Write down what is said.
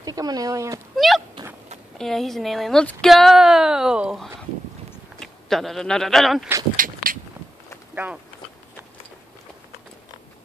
I think I'm an alien. Yep. Yeah, he's an alien. Let's go! Dun, dun, dun, dun, dun, dun. Don't.